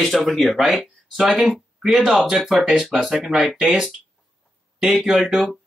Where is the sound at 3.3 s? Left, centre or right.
Centre.